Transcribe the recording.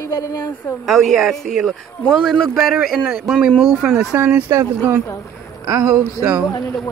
Oh yeah, I see it. Will it look better when we move from the sun and stuff? It's going. I hope so.